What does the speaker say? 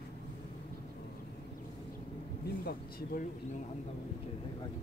민박집을 운영한다고 이렇게 해가지고.